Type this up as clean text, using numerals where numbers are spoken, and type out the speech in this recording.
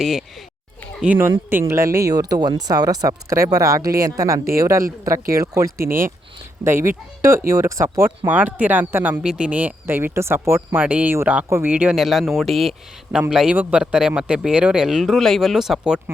ಇನ್ನೊಂದು ತಿಂಗಳಲ್ಲಿ ಇವ್ರದ್ದು 1000 ಸಬ್ಸ್ಕ್ರೈಬರ್ ಆಗಲಿ ಅಂತ ನಾನು ದೇವ್ರ ಹತ್ರ ಕೇಳ್ಕೊಳ್ತೀನಿ. ದಯವಿಟ್ಟು ಇವ್ರಿಗೆ ಸಪೋರ್ಟ್ ಮಾಡ್ತೀರಾ ಅಂತ ನಂಬಿದ್ದೀನಿ. ದಯವಿಟ್ಟು ಸಪೋರ್ಟ್ ಮಾಡಿ. ಇವ್ರು ಹಾಕೋ ವೀಡಿಯೋನೆಲ್ಲ ನೋಡಿ. ನಮ್ಮ ಲೈವಿಗೆ ಬರ್ತಾರೆ ಮತ್ತು ಬೇರೆಯವ್ರು ಎಲ್ಲರೂ ಲೈವಲ್ಲೂ ಸಪೋರ್ಟ್.